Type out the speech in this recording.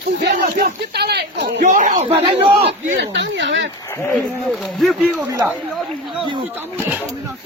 ပြောတော့ ဘာလဲပြော။ ပြေးကုန်ပြီလား။